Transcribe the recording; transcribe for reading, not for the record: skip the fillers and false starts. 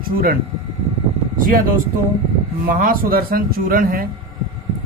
चूर्ण। जी हाँ दोस्तों, महासुदर्शन चूर्ण है।